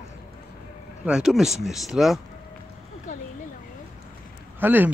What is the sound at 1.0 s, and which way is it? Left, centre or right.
Speech, centre.